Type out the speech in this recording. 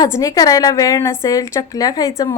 भाजणी करायला वेळ नसेल, चकल्या खायचं.